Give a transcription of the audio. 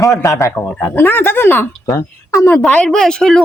আমার দাদা কব দাদা। না দাদা না, হ্যাঁ? আমার ভাইয়ের বয়স হইলো।